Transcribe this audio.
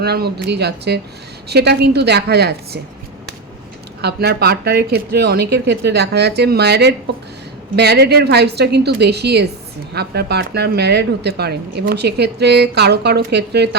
মধ্যে দিয়ে যাচ্ছে, সেটা কিন্তু দেখা যাচ্ছে। আপনার পার্টনারের ক্ষেত্রে অনেকের ক্ষেত্রে দেখা যাচ্ছে ম্যারেডের ভাইবসটা কিন্তু বেশি এসছে। আপনার পার্টনার ম্যারেড হতে পারেন এবং সেক্ষেত্রে কারো কারো ক্ষেত্রে।